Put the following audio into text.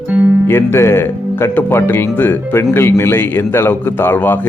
என்ற கட்டுப்பாட்டிலிருந்து பெண்கள் நிலை எந்த அளவுக்கு தாழ்வாக